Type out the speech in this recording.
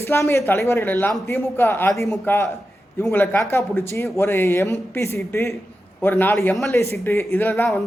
இஸ்லாமிய தலைவர்கள் எல்லாம் திமுக அதிமுக இவங்களை காக்கா பிடிச்சி ஒரு எம்பி சீட்டு, ஒரு 4 எம்எல்ஏ சீட்டு இதில் தான்.